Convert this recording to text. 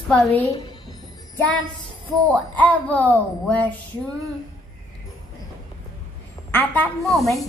Furry, dance forever, Weshu. At that moment,